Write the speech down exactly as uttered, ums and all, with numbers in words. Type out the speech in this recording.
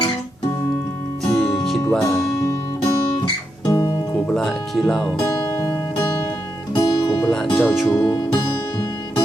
ที่คิดว่า ครูพละขี้เหล้า ครูพละเจ้าชู้